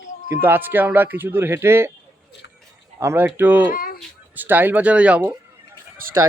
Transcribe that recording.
কিন্তু আজকে আমরা কিছু দূর হেঁটে আমরা একটু স্টাইল বাজারে যাব। স্টাইল।